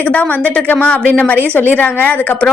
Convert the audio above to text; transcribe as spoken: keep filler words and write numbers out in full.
தான் வந்துட்டு இருக்கமா அப்படின்ற மாதிரி சொல்லிடுறாங்க. அதுக்கப்புறம்.